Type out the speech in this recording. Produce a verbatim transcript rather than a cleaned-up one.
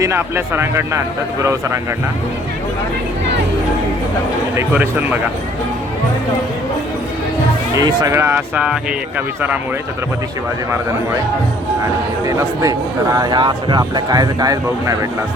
ना आपल्या सरांकडनं आणतात, गुरव सरांकडनं. डेकोरेशन बघा. हे सगळा असा हे एका विचारामुळे, छत्रपती शिवाजी महाराजांमुळे. आणि ते नसते तर ह्या सगळं आपल्या काय काय भोग नाही भेटला.